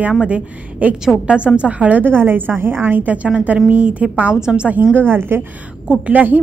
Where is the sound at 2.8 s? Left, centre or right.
Right.